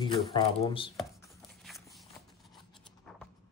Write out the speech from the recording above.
Your problems.